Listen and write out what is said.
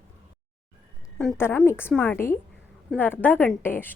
ನಂತರ ಮಿಕ್ಸ್ ಮಾಡಿ ಒಂದು ಅರ್ಧ ಗಂಟೆಯಷ್ಟು.